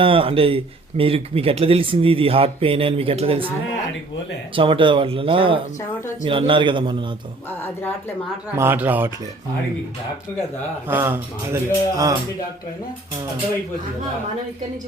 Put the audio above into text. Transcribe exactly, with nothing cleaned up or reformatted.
అంటే మీరు మీకు ఎట్లా తెలిసింది ఇది హార్ట్ పెయిన్ అని మీకు ఎట్లా తెలిసింది? ఆడికి పోలే. చెమట వలన. చెమట. మీరు అన్నారు కదా మొన్న నాతో. అది రావట్లే, మాట రా. మాట రావట్లే. ఆడికి డాక్టర్ కదా. ఆ, అదేలే. ఆ. డాక్టర్ అయినా అర్థమైపోద్ది కదా. మనం ఇక్కడి నుంచి.